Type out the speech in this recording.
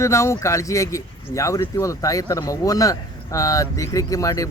ನಾವು ಕಾಳಜಿಯಾಗಿ ಯಾವ ರೀತಿ ಒಂದು ತಾಯಿ ತನ್ನ ಮಗುವನ್ನು ದೇಖರೇಖೆ ಮಾಡಿ.